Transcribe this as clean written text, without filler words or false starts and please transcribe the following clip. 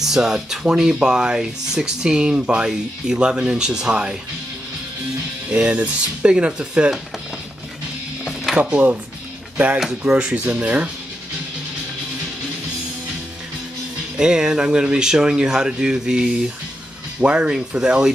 It's 20 by 16 by 11 inches high, and it's big enough to fit a couple of bags of groceries in there. And I'm going to be showing you how to do the wiring for the